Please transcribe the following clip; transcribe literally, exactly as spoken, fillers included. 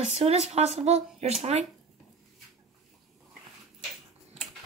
As soon as possible, your slime.